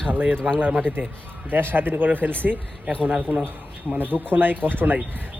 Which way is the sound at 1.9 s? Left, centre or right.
Right.